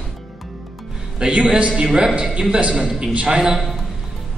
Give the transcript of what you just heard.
The U.S. direct investment in China.